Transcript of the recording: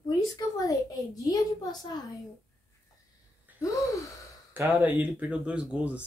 Por isso que eu falei, é dia de passar raiva. Cara, e ele perdeu dois gols.